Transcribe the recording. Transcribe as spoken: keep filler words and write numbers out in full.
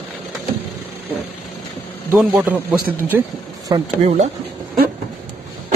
दोन बॉटल बसतील तुमचे फ्रंट व्ह्यूला.